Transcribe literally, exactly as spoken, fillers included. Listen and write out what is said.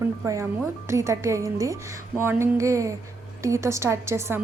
పోయాము. Three thirty అయ్యింది. మార్నింగే టీతో స్టార్ట్ చేసాము.